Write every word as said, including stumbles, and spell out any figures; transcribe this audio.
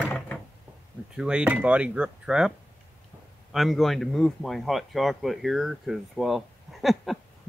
two eighty body grip trap. I'm going to move my hot chocolate here because, well,